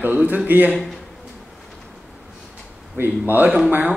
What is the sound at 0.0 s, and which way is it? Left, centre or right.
Speech, right.